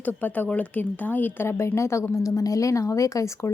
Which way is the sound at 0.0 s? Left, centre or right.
Left.